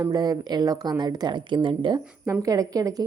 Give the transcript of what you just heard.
നമ്മുടെ വെള്ളമൊക്കെ നന്നായിട്ട് തിളയ്ക്കുന്നുണ്ട്. നമുക്ക് ഇടയ്ക്കിടയ്ക്ക്.